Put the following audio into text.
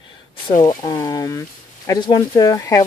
So I just wanted to have